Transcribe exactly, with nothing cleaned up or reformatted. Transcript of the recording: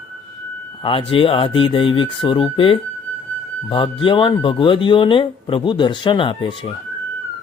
આજે આધિદૈવિક સ્વરૂપે ભાગ્યવાન ભગવદીઓને પ્રભુ દર્શન આપે છે.